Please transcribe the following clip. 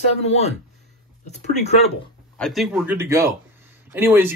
7-1. That's pretty incredible. I think we're good to go. Anyways,